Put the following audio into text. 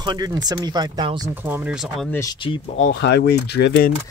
175,000 kilometers on this Jeep, all highway driven.